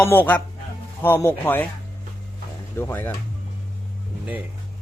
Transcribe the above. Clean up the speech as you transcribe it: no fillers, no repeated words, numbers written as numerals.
หมกครับ ห่อหมกหอย ดูหอยกัน นี่